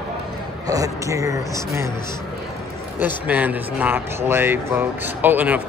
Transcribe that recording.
Headgear. This man does not play, folks. Oh, and of